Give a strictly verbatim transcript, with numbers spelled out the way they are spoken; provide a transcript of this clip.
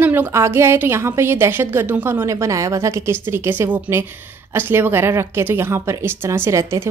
हम लोग आगे आए तो यहाँ पर ये दहशतगर्दों का उन्होंने बनाया हुआ था कि किस तरीके से वो अपने असले वगैरह रख के तो यहाँ पर इस तरह से रहते थे।